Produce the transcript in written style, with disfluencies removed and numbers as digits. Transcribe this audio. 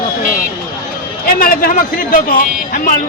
এ মালিক, আমাকে স্লিপ দাও তো, আমি মাল।